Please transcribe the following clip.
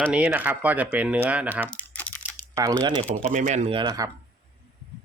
อันนี้นะครับก็จะเป็นเนื้อนะครับ บางเนื้อเนี่ยผมก็ไม่แม่นเนื้อนะครับ